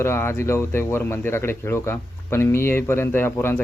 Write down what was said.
तर आज इलो होते वर मंदिराकडे खेळू का, पण मी येईपर्यंत या पोरांचा.